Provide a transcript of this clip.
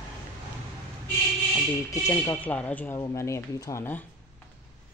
अभी किचन का खलारा जो है वो मैंने अभी उठाना है।